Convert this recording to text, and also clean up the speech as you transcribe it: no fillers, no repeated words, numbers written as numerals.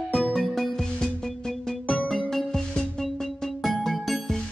(no speech)